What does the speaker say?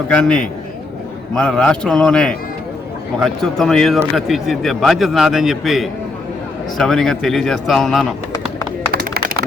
నియోజకవర్గాన్ని మన రాష్ట్రంలోనే ఒక అత్యుత్తమ నియోజకవర్గంగా తీర్చిదిద్దే బాధ్యత నాదని చెప్పి సవినయంగా తెలియజేస్తా ఉన్నాను.